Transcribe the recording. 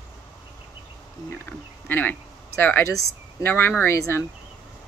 You know. Anyway, so I just, no rhyme or reason.